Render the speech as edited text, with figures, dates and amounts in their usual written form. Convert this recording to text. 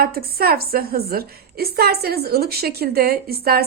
Artık servise hazır. İsterseniz ılık şekilde, isterseniz